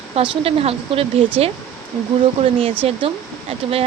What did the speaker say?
পাঁচফোড়নটা আমি হালকা করে ভেজে গুঁড়ো করে নিয়েছি, একদম একেবারে।